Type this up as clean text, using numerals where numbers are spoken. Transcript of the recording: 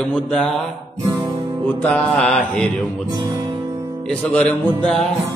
मुद्दा, उता हेऱ्यो मुद्दा, यसो गर्यो मुद्दा।